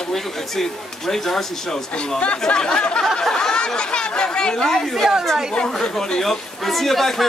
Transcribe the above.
See, Ray D'Arcy show is coming on. So we'll leave you to warm everybody up. We'll see you back here.